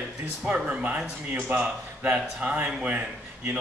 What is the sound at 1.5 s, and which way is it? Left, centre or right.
Speech, right.